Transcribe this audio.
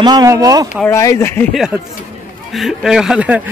তামাম হ'ব আৰু ৰাইজ আহি আছে এইফালে।